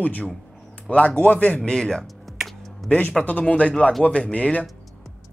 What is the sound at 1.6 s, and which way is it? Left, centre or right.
Speech, centre.